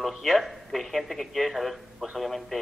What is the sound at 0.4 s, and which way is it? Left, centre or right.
A man's voice, centre.